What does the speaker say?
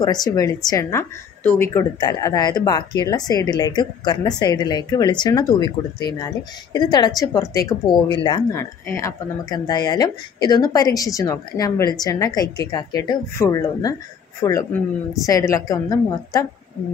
കുറച്ച് വെളിച്ചെണ്ണ തൂവിക്കൊടുത്താൽ, അതായത് ബാക്കിയുള്ള സൈഡിലേക്ക്, കുക്കറിന്റെ സൈഡിലേക്ക് വെളിച്ചെണ്ണ തൂവിക്കൊടുത്തു കഴിഞ്ഞാൽ ഇത് തിളച്ച് പുറത്തേക്ക് പോവില്ല എന്നാണ്. അപ്പം നമുക്ക് എന്തായാലും ഇതൊന്ന് പരീക്ഷിച്ച് നോക്കാം. ഞാൻ വെളിച്ചെണ്ണ കൈക്കേക്കാക്കിയിട്ട് ഫുള്ള് സൈഡിലൊക്കെ ഒന്ന് മൊത്തം.